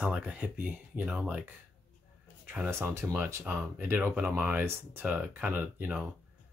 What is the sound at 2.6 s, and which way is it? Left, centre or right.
Speech, right.